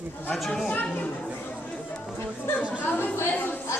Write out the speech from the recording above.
А чому?